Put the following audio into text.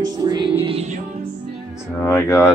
So I got